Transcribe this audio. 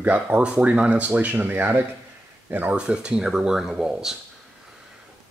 We've got R49 insulation in the attic and R15 everywhere in the walls.